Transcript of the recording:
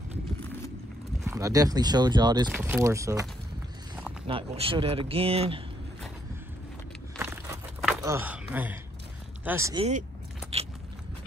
But I definitely showed y'all this before, so not gonna show that again. Oh man, that's it.